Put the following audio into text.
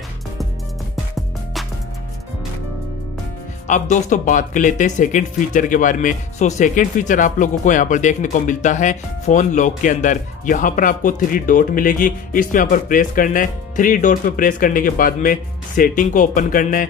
अब दोस्तों बात कर लेते हैं सेकंड फीचर के बारे में। सेकंड फीचर आप लोगों को यहाँ पर देखने को मिलता है फोन लॉक के अंदर। यहाँ पर आपको 3 डॉट मिलेगी, इस पे यहाँ पर प्रेस करना है। 3 डॉट पे प्रेस करने के बाद में सेटिंग को ओपन करना है।